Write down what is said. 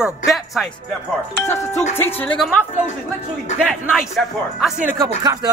Baptized. That part. Substitute teacher, nigga. My flows is literally that nice. That part. I seen a couple cops the